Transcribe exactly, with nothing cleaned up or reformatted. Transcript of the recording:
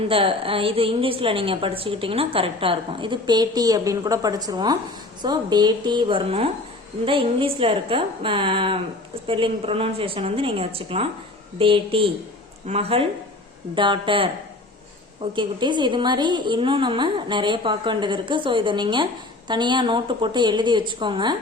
இந்த அஹ், இது இங்கிலீஷில் நீங்கள் படிச்சுக்கிட்டிங்கன்னா கரெக்டாக இருக்கும். இது பேட்டி அப்படின்னு கூட படிச்சிருவோம். ஸோ பேட்டி வரணும். இந்த இங்கிலீஷில் இருக்க ஸ்பெல்லிங் ப்ரொனவுன்சியேஷன் வந்து நீங்கள் வச்சுக்கலாம். பேட்டி, மகள், டாட்டர். ஓகே குட்டீஸ், இது மாதிரி இன்னும் நம்ம நிறைய பார்க்க வேண்டியது இருக்குது. ஸோ இதை நீங்கள் தனியாக நோட்டு போட்டு எழுதி வச்சுக்கோங்க.